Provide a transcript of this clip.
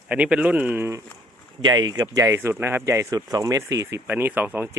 อันนี้เป็นรุ่น ใหญ่เกือบใหญ่สุดนะครับ ใหญ่สุด2เมตร40อันนี้227